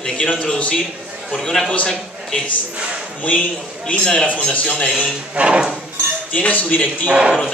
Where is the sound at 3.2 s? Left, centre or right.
Left.